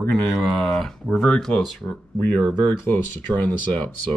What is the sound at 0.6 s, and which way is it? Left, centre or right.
Speech, centre.